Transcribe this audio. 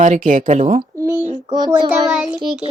వారి కేకలు మీ కోతవారికి.